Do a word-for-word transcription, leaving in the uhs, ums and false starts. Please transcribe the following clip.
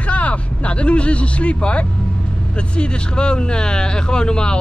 Gaaf! Nou, dat noemen ze dus een sleeper. Dat zie je dus gewoon, uh, een gewoon normaal.